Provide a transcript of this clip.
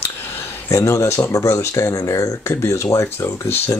And no, that's not my brother standing there. It could be his wife, though, because